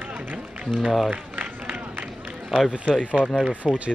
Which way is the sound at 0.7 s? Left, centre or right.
Centre.